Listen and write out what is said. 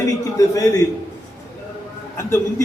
அறிவிக்கின்ற பேரு அந்த முந்தைய.